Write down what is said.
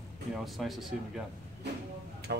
You know, it's nice to see him again. How